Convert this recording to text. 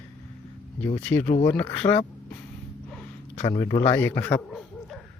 อยู่ที่รั้วนะครับ คันเวนดูลาเอกนะครับ